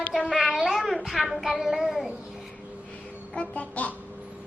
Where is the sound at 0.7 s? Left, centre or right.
Centre.